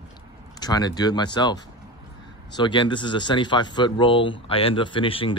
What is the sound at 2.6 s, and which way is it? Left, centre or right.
Speech, centre.